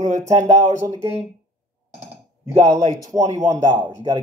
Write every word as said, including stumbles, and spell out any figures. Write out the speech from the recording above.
Want to bet ten dollars on the game? You gotta lay twenty-one dollars. You gotta